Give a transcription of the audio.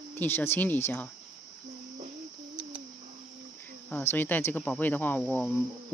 定时要清理一下哈。所以带这个宝贝的话，我。